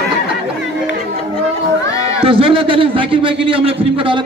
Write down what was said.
तो जोरदार तालियां जाकिर भाई के लिए। हमने फिल्म का डायलॉग।